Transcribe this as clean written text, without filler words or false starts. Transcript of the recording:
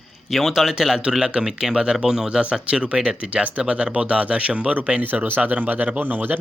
यवतमाळ येथे लाल तुरीला कमीत कमी बाजारभाव 9700 रुपये, जास्तीत जास्त बाजारभाव 10,100 रुपये आणि सर्वसाधारण बाजारभाव 9,000.